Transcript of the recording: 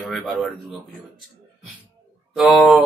বারোয়ারি দুর্গাপুজো হচ্ছে। তো।